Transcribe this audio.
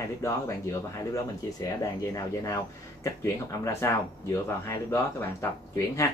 Clip đó các bạn dựa vào hai clip đó mình chia sẻ đàn dây nào dây nào, cách chuyển hợp âm ra sao, dựa vào hai clip đó các bạn tập chuyển ha.